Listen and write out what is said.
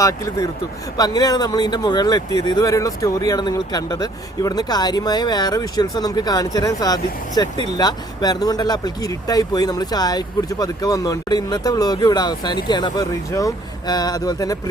വാക്കിൽ തീർത്തു. അപ്പം അങ്ങനെയാണ് നമ്മൾ ഇതിന്റെ മുകളിലെത്തിയത്. ഇതുവരെയുള്ള സ്റ്റോറിയാണ് നിങ്ങൾ കണ്ടത്. ഇവിടുന്ന് കാര്യമായ വേറെ വിഷ്വൽസ് നമുക്ക് കാണിച്ചു തരാൻ സാധിച്ചിട്ടില്ല. വേറെ കൊണ്ടല്ല, അപ്പോഴേക്ക് ഇരുട്ടായി പോയി. നമ്മൾ ചായയൊക്കെ കുടിച്ച് പതുക്കെ വന്നോണ്ട് ഇന്നത്തെ വ്ലോഗ് ഇവിടെ അവസാനിക്കുകയാണ്. അപ്പോൾ റിജോവും അതുപോലെ തന്നെ.